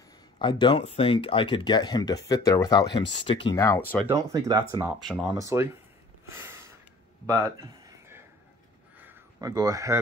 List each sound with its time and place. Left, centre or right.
0.4 s speech: centre
4.1 s speech: centre
5.0 s speech: centre
6.2 s a sound: centre